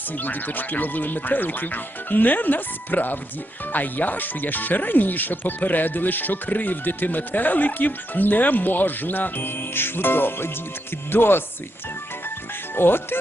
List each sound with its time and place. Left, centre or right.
0.2 s speech: left
12.7 s speech: left